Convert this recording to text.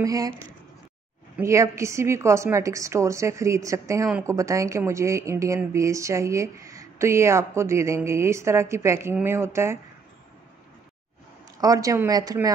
है। ये आप किसी भी कॉस्मेटिक स्टोर से ख़रीद सकते हैं। उनको बताएं कि मुझे इंडियन बेस चाहिए तो ये आपको दे देंगे। ये इस तरह की पैकिंग में होता है। और जब मेथड मैं।